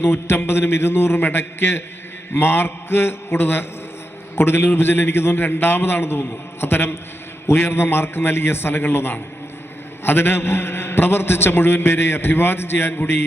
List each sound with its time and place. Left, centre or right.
0.0 s a man's voice: left